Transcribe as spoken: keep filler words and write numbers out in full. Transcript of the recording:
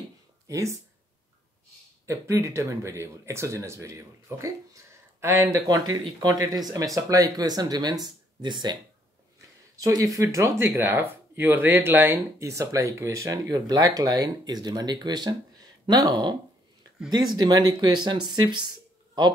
is a predetermined variable, exogenous variable. Okay, and the quantity, quantities, I mean supply equation remains the same. So if you draw the graph, your red line is supply equation, your black line is demand equation. Now this demand equation shifts up.